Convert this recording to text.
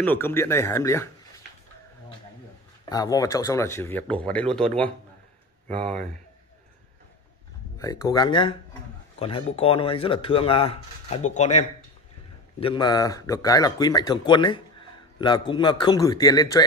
Nồi cơm điện đây hả em Lý? À, vo vào chậu xong là chỉ việc đổ vào đây luôn thôi đúng không? Rồi. Đấy, cố gắng nhá. Còn hai bố con anh rất là thương hai bố con em. Nhưng mà được cái là quý Mạnh Thường Quân ấy là cũng không gửi tiền lên cho.